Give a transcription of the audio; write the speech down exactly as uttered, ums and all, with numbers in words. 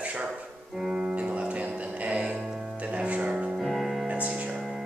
Sharp in the left hand, then A, then F sharp, and C sharp.